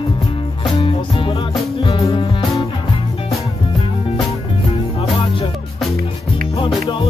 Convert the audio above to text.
I'll see what I can do. I bought you $100.